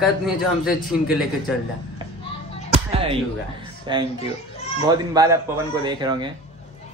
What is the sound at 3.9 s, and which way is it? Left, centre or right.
Speech, centre.